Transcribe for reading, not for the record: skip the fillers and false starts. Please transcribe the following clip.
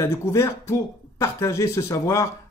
A découvert pour partager ce savoir.